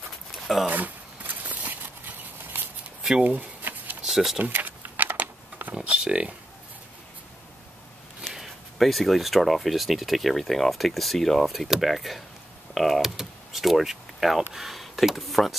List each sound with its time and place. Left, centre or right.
0.7 s horse: right
3.0 s a sound: centre
3.3 s shuffling cards: right
4.0 s a sound: centre
4.4 s speech: right
4.6 s computer keyboard: right
5.9 s speech: centre
8.3 s speech: centre
12.7 s door: centre
14.5 s speech: centre